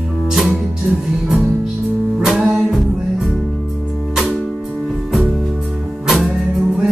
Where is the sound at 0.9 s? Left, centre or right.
Centre.